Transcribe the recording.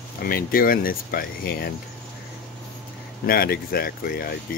I mean, doing this by hand, not exactly ideal.